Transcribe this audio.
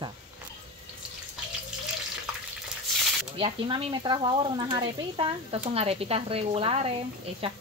Y aquí mami me trajo ahora unas arepitas. Estas son arepitas regulares, hechas.